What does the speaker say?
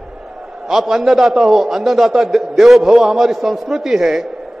आप अन्नदाता हो, अन्नदाता देवो भव हमारी संस्कृति है।